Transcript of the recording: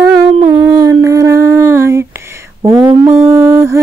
Ram Narayan Om.